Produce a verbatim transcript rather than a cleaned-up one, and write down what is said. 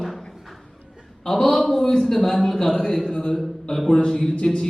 അബാം മൂവീസിന്റെ ബാനറിൽ കഥ കേൾക്കുന്നത് പലപ്പോഴും ഷീല ചേച്ചി.